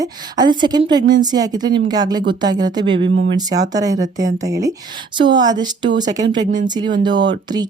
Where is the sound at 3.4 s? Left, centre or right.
Centre.